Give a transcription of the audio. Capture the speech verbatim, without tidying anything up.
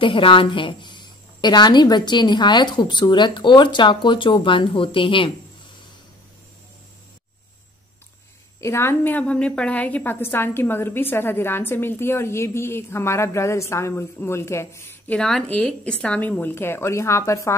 Tehran है। ईरानी बच्चे निहायत खूबसूरत और चाको चौबंद होते हैं। ईरान में अब हमने पढ़ा है कि पाकिस्तान की मगरबी सरहद ईरान से मिलती है और ये भी एक हमारा ब्रदर इस्लामी मुल्क है। ईरान एक इस्लामी मुल्क है और यहाँ पर।